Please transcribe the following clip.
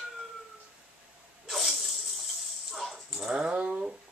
No.